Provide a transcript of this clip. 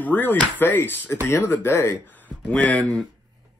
Really face at the end of the day when